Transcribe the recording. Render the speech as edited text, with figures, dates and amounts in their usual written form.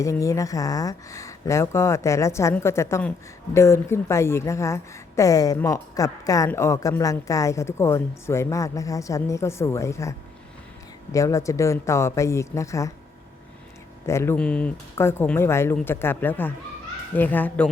อย่างนี้นะคะ แล้วก็แต่ละชั้นก็จะต้องเดินขึ้นไปอีกนะคะ แต่เหมาะกับการออกกำลังกายค่ะทุกคนสวยมากนะคะ ชั้นนี้ก็สวยค่ะ เดี๋ยวเราจะเดินต่อไปอีกนะคะ แต่ลุงก็คงไม่ไหวลุงจะกลับแล้วค่ะ นี่ค่ะดง